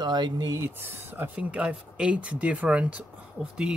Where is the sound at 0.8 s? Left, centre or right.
Right.